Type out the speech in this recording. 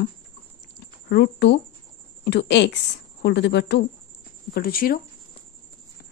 Root 2 into x whole to the power 2 equal to 0.